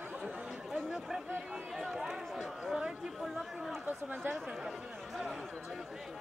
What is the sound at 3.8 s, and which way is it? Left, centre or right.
Chatter, right.